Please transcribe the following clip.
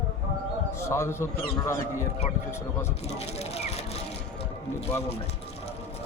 సాధు సంతులు ఉండడానికి ఏర్పాటు చేసిన వసతులు అన్నీ బాగున్నాయి.